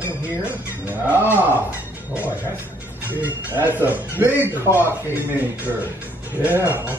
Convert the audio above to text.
Here. Yeah. Boy, that's big. That's a big coffee maker. Yeah.